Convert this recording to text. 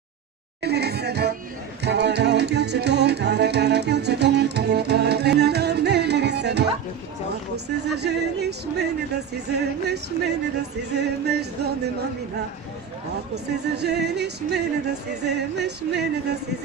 Мирисе на Карапилчето, кара, карапилчето, и пък не мирисе на. Ако се зажениш, мене да си вземеш, мене да си вземеш, до нема мина. Ако се зажениш, мене да си вземеш, мене да си.